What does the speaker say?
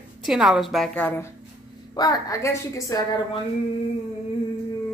$10 back out of, well, I guess you could say I got a 1.